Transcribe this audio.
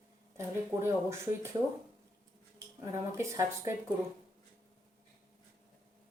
তাহলে করে অবশ্যই খেও আর আমাকে সাবস্ক্রাইব করো।